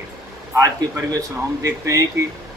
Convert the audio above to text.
आज के परिवेश में हम देखते हैं कि।